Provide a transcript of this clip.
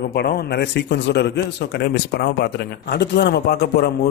படம் நிறைய சீக்வன்ஸோட இருக்கு. ஸோ கண்டிப்பாக மிஸ் பண்ணாமல் பார்த்துருங்க. அடுத்ததான் நம்ம பார்க்க போகிற மூவி.